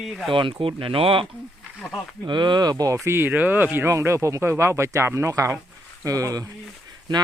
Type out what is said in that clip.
ตอนขุดน่ะเนาะ เออ บ่ฟรีเด้อพี่น้องเด้อ ผมเคยเว้าประจำเนาะครับ เออ